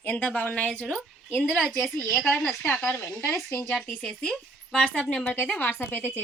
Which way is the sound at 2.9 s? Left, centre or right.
Left.